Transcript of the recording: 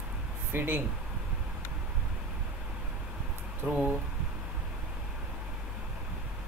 Feeding through.